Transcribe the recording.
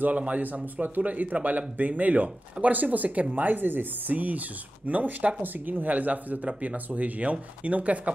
Isola mais essa musculatura e trabalha bem melhor. Agora, se você quer mais exercícios, não está conseguindo realizar a fisioterapia na sua região e não quer ficar